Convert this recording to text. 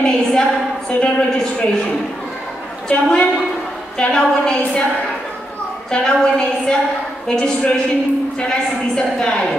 50, sohte registration. Temwen, tala 60, tala 60, registration tala 34.